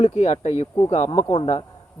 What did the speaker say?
అట్ట ఎక్కువగా అమ్మకుండా.